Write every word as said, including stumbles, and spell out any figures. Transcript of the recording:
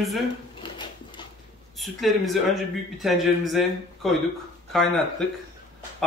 Sütlerimizi önce büyük bir tenceremize koyduk, kaynattık.